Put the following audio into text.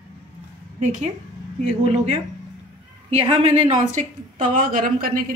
देखिए ये गोल हो गया। यहाँ मैंने नॉनस्टिक तवा गरम करने के